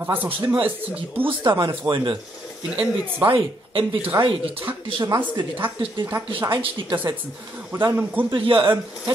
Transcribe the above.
Aber was noch schlimmer ist, sind die Booster, meine Freunde. In MW2, MW3, die taktische Maske, den taktischen Einstieg da setzen. Und dann mit dem Kumpel hier,